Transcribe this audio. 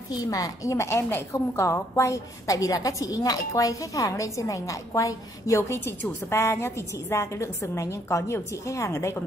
Khi mà nhưng mà em lại không có quay, tại vì là các chị ngại quay, khách hàng lên trên này ngại quay. Nhiều khi chị chủ spa nhá thì chị ra cái lượng sừng này, nhưng có nhiều chị khách hàng ở đây còn.